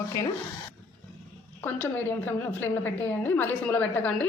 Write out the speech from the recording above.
ఓకేనా? కొంచెం మీడియం ఫ్లేమ్లో పెట్టేయండి, మళ్ళీ సిమ్లో పెట్టకండి.